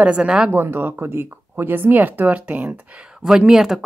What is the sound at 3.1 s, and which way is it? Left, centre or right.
Speech, centre.